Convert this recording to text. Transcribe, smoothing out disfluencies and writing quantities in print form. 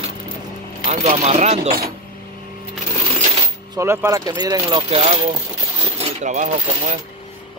Ando amarrando. Solo es para que miren lo que hago, mi trabajo como es.